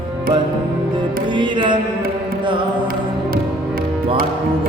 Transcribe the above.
வந்து பிறந்தான். வான்புகழ்.